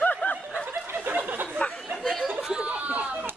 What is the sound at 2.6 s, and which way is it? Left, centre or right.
Chatter, right.